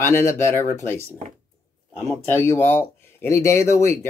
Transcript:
Finding a better replacement. I'm going to tell you all any day of the week.